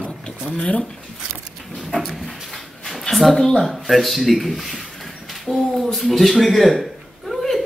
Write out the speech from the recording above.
كاميرا حفظك الله. هادشي اللي كاين. وسميتو انت شكون اللي قال؟